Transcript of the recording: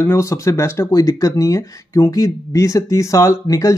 में वो सबसे बेस्ट है, कोई दिक्कत नहीं है, क्योंकि 20 से 30 साल निकल।